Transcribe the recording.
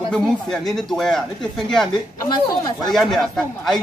N bɛ mun fɛ yan, ne dɔgɔya yan, ne tɛ fɛn kɛ yan dɛ. A ma s'o ma sa. Wala i y'a mɛn. A ma s'o ma. Ayi.